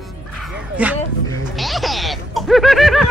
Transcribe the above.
Yeah.